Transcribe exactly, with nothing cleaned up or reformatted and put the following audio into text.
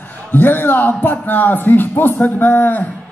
Je-li nám patnáct již po sedmé.